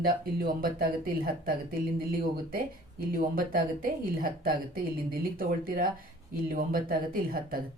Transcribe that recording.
ಇಲ್ಲಿ 9 ಆಗುತ್ತೆ, ಇಲ್ಲಿ 10 ಆಗುತ್ತೆ, ಇಲ್ಲಿಂದ ಇಲ್ಲಿಗೆ ಹೋಗುತ್ತೆ, ಇಲ್ಲಿ 9 ಆಗುತ್ತೆ, ಇಲ್ಲಿ 10 ಆಗುತ್ತೆ, ಇಲ್ಲಿಂದ ಇಲ್ಲಿಗೆ ತಗೊಳ್ತೀರಾ, ಇಲ್ಲಿ 9 ಆಗುತ್ತೆ, ಇಲ್ಲಿ 10 ಆಗುತ್ತೆ.